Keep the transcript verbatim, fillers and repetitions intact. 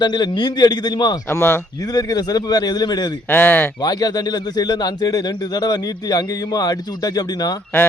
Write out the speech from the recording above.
தண்ணியில நீந்தி அடிக்க தெரியுமா? ஆமா. இதுல இருக்கிற சிறப்பு வேற எதுலயுமே கிடையாது. ஆ. வாய்க்கால் தண்ணியில இந்த சைடுல இருந்து அந்த சைடு ரெண்டு தடவை நீட்டி அங்கேயுமா அடிச்சு விட்டாச்சு அப்படின்னா. ஆ.